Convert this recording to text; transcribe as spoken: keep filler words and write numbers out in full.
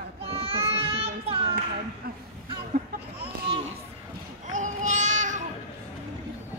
Because his shoelaces are untied. Jeez.